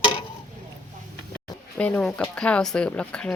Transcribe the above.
เมนูกับข้าวเสิร์ฟแล้วครับ